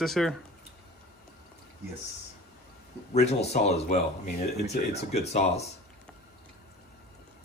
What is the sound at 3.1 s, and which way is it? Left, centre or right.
Speech, left.